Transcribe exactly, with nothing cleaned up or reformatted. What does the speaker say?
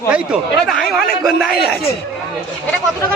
এই তো আমি অনেকক্ষণ দাঁড়িয়ে আছি। এটা কত টাকা?